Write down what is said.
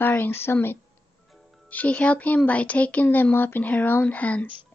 barren summit. She helped him by taking them up in her own hands.